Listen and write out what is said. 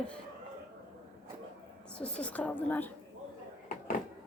Susuz kaldılar.